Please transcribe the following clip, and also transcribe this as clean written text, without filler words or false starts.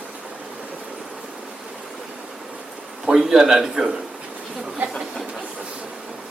பொய்யா நடிக்கிறது.